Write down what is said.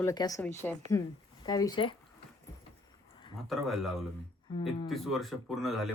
बोला की असं विषय. काय विषय? म्हातारा व्हायला लागलो मी. 31 वर्ष पूर्ण झाले.